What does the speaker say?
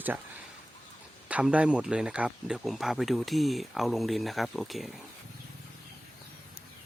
จะ ทำได้หมดเลยนะครับ เดี๋ยวผมพาไปดูที่เอาลงดินนะครับ โอเค